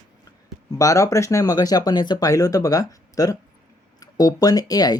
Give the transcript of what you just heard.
12वा प्रश्न आहे, मगाशी आपण याचं पाहिलं होतं बघा, तर ओपन AI.